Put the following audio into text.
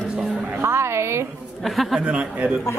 Hi. And then I edit.